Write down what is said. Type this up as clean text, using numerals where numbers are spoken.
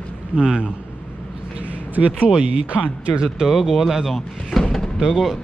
哎呀，这个座椅一看就是德国那种，德国。